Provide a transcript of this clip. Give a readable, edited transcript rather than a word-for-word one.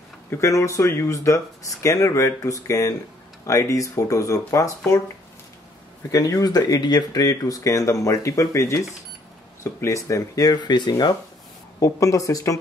You can also use the scanner bed to scan IDs, photos or passport. You can use the ADF tray to scan the multiple pages. So place them here facing up. Open the system.